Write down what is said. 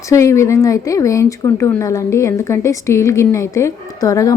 So ఈ విధంగా అయితే వేయించుకుంటూ ఉండాలండి, ఎందుకంటే స్టీల్ గిన్నె అయితే త్వరగా.